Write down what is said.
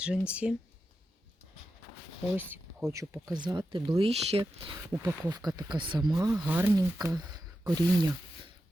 Саджанці. Ось хочу показати ближче. Упаковка така сама, гарненька, коріння.